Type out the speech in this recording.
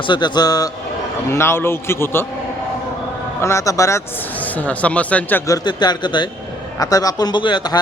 असं त्याचं नाव लौकिक होतं. पण आता बऱ्याच समस्यांच्या गर्तेत ते अडकत आहे. आता आपण बघूयात हा.